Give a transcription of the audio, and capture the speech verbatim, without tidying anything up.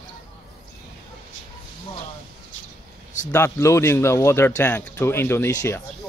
Start loading the water tank to Indonesia.